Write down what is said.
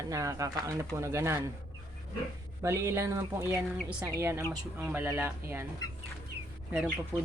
Nakakaang na po na ganan. Bali ilang naman pong iyan, isang iyan ang mas ang malala. Iyan. Meron pa po.